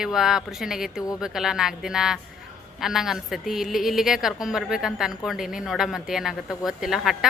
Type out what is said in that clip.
ಇವ ಆಪ್ರೇಷನ್ ಆಗೈತಿ, ಹೋಗ್ಬೇಕಲ್ಲ 4 ದಿನ ಅನ್ನಂಗೆ ಅನಿಸ್ತೈತಿ. ಇಲ್ಲಿಗೆ ಕರ್ಕೊಂಬರ್ಬೇಕಂತ ಅನ್ಕೊಂಡಿನಿ, ನೋಡಮ್ಮಂತ ಏನಾಗುತ್ತೋ ಗೊತ್ತಿಲ್ಲ. ಹಠ.